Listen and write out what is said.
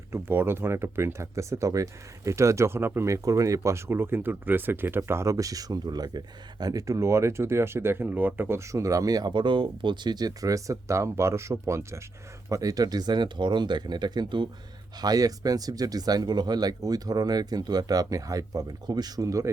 একটু বড় ধরনের একটা প্রিন্ট থাকতেছে। তবে এটা যখন আপনি মেক করবেন, এই পাশগুলো কিন্তু ড্রেসের গেট আপটা আরও বেশি সুন্দর লাগে। অ্যান্ড একটু লোয়ারে যদি আসি, দেখেন লোয়ারটা কত সুন্দর। আমি আবারও বলছি যে ড্রেসের দাম 1250, বাট এটা ডিজাইনের ধরন দেখেন, এটা কিন্তু হাই এক্সপেন্সিভ যে ডিজাইনগুলো হয়, লাইক ওই ধরনের কিন্তু একটা আপনি হাইপ পাবেন। খুবই সুন্দর।